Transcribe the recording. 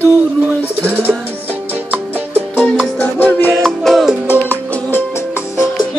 Tú no estás, tú me estás volviendo loco.